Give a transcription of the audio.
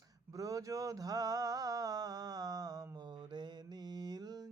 ব্রজধাম রে নীল।